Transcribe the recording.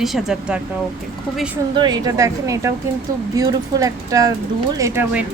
30,000 টাকা। ওকে, খুবই সুন্দর। এটা দেখেন, এটাও কিন্তু বিউটিফুল একটা দুল। এটা ওয়েট।